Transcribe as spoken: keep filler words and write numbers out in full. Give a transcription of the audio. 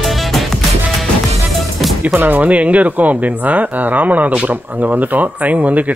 இப்போ நாங்கள் வந்து எங்கே இருக்கோம் அப்படின்னா ராமநாதபுரம் அங்கே வந்துட்டோம். டைம் வந்து.